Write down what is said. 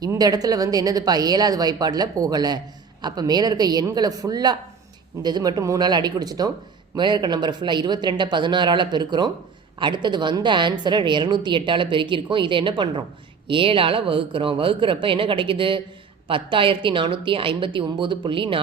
இந்த இடத்துல வந்து என்னதுப்பா ஏழாவது வாய்ப்பாடில் போகலை. அப்போ மேலே இருக்க எண்களை ஃபுல்லாக இந்த இது மட்டும் 3ஆல் அடி குடிச்சிட்டோம். மேலே இருக்க நம்பரை ஃபுல்லாக 22 16ஆல் பெருக்கிறோம். அடுத்தது வந்த ஆன்சரை 208ஆல் பெருக்கியிருக்கோம். இதை என்ன பண்ணுறோம்? 7ஆல் வகுக்கிறோம். வகுக்கிறப்ப என்ன கிடைக்குது? 10,459.